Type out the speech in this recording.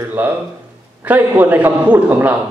Love. ใคร่ครวญในคำพูดของเรา